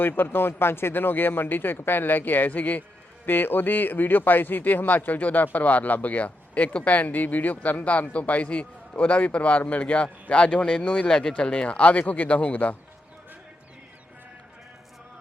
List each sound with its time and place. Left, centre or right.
0.0 s speech: left
3.2 s speech: left; by 11.3 s centre
11.3 s a man's voice: left